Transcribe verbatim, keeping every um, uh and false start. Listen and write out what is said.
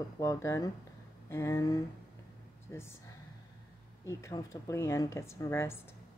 Well done, and just eat comfortably and get some rest.